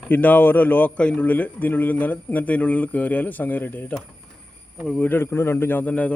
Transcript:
പിന്നെ ആ ഓരോ ലോക്ക് അതിന്റെ ഉള്ളിൽ, ഇതിന്റെ ഉള്ളിൽ, ഇങ്ങനത്തെ ഇതിന്റെ ഉള്ളിൽ കയറിയാൽ സംഗതി റെഡി ആയിട്ടോ. അപ്പോൾ വീഡിയോ എടുക്കുന്നത് രണ്ടും ഞാൻ തന്നെ.